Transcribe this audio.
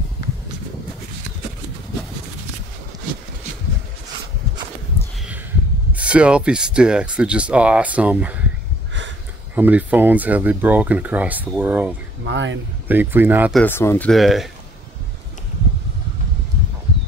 Selfie sticks, they're just awesome. How many phones have they broken across the world? Mine. Thankfully not this one today.